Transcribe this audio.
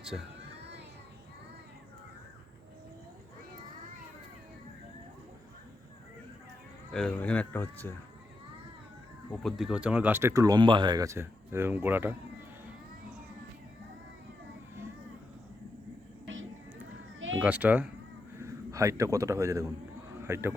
হচ্ছে। এখানে একটা হচ্ছে, উপর দিকে হচ্ছে। আমার গাছটা একটু লম্বা হয়ে গেছে, এরকম গোড়াটা। গাছটা হাইটটা কতটা হয়েছে দেখুন, হাইটটা।